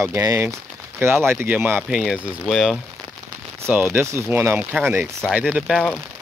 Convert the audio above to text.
Games, because I like to give my opinions as well. So this is one I'm kind of excited about.